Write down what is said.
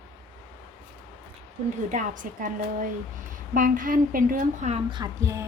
คุณถือดาบใส่กันเลย บางท่านเป็นเรื่องความขัดแย้